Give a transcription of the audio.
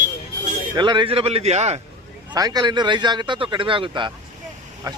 ಎಲ್ಲ ರೀಸನಬಲ್ ಇದೆಯಾ? ಸಾಯಂಕಾಲ ಇನ್ನೂ ರೈಸ್ ಆಗುತ್ತಾ ಅಥವಾ ಕಡಿಮೆ ಆಗುತ್ತಾ?